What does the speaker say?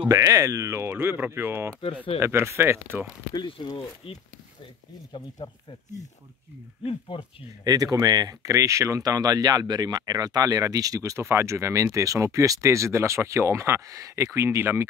Bello, lui è proprio perfetto. È perfetto. Quelli sono io li chiamo i perfetti. Il porcino. Il porcino. Vedete come cresce lontano dagli alberi, ma in realtà le radici di questo faggio ovviamente sono più estese della sua chioma e quindi la